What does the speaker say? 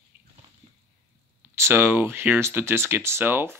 So here's the disc itself.